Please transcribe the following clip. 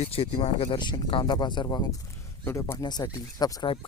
शेती मार्गदर्शन, कांदा बाजार भाव व्हिडिओ पाहण्यासाठी सबस्क्राईब.